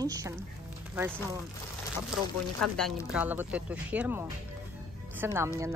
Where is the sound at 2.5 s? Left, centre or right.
Centre.